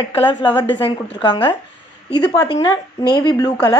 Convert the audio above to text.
Red colour flower design கொடுத்துருக்காங்க. இது பார்த்தீங்கன்னா navy blue colour.